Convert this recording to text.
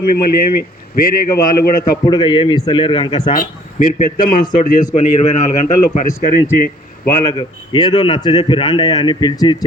మిమ్మల్ని ఏమి వేరేగా వాళ్ళు కూడా తప్పుడుగా ఏమి ఇస్తలేరు కనుక సార్, మీరు పెద్ద మనసుతోటి చేసుకొని 24 గంటల్లో పరిష్కరించి వాళ్ళకు ఏదో నచ్చజెప్పి రాండయ్యా అని పిలిచి.